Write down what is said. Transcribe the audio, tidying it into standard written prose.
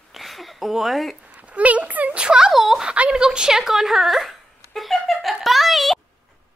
What? Mink's in trouble. I'm gonna go check on her. Bye.